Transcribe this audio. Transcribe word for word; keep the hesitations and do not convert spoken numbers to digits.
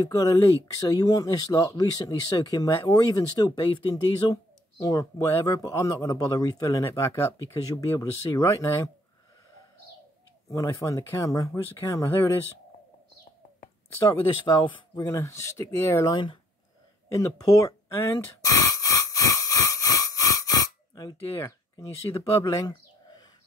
You've got a leak, so you want this lot recently soaking wet or even still bathed in diesel or whatever, but I'm not gonna bother refilling it back up because you'll be able to see right now when I find the camera. Where's the camera? There it is. Start with this valve. We're gonna stick the airline in the port and oh dear, can you see the bubbling?